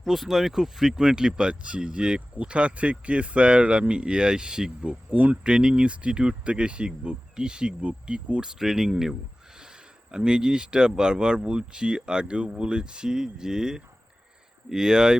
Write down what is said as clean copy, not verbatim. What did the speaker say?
প্রশ্ন আমি খুব ফ্রিকোয়েন্টলি পাচ্ছি যে কোথা থেকে স্যার আমি এআই শিখব, কোন ট্রেনিং ইনস্টিটিউট থেকে শিখব, কী শিখব, কী কোর্স ট্রেনিং নেব। আমি এই জিনিসটা বারবার বলছি, আগেও বলেছি যে এআই।